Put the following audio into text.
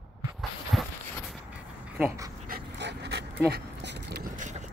Come on. Come on.